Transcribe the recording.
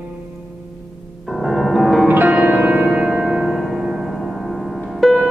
(no speech)